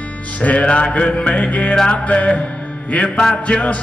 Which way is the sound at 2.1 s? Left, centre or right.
Left.